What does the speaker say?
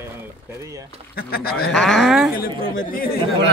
Pedía. Ah. Que le prometí.